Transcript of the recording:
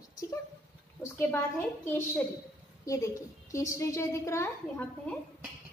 ठीक है। उसके बाद है केशरी, ये देखिए केशरी जो दिख रहा है यहाँ पे है।